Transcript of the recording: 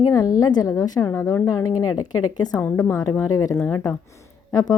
എനിക്ക് നല്ല ജലദോഷമാണ്, അതുകൊണ്ടാണ് ഇങ്ങനെ ഇടയ്ക്കിടയ്ക്ക് സൗണ്ട് മാറി മാറി വരുന്നത് കേട്ടോ. അപ്പം.